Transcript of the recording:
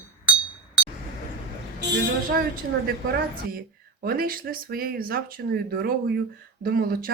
Незважаючи на декорації, вони йшли своєю завченою дорогою до.